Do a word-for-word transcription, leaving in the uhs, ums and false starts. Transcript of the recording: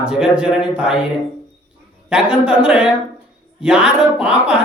ಜಗಜ್ಜನನಿ ತಾಯಿನೇ. ಯಾಕಂತಂದ್ರೆ ಯಾರ ಪಾಪ.